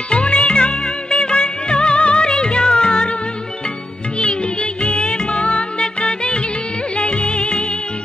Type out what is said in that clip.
உன்னை நம்பி வந்தோரில் யாரும் இங்கு ஏமாந்த கதையில்லையே.